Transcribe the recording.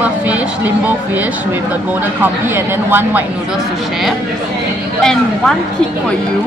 Fish, limbo fish with the golden congee, and then one white noodles to share. And one tip for you,